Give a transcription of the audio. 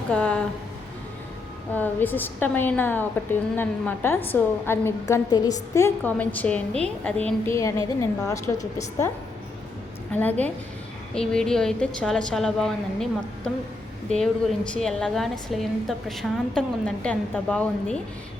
ఒక విశిష్టమైన ఒకటి ఉందన్నమాట. సో అది మీకు కానీ తెలిస్తే కామెంట్ చేయండి, అదేంటి అనేది నేను లాస్ట్లో చూపిస్తా. అలాగే ఈ వీడియో అయితే చాలా చాలా బాగుందండి. మొత్తం దేవుడి గురించి వెళ్ళగానే అసలు ఎంత ప్రశాంతంగా ఉందంటే అంత బాగుంది.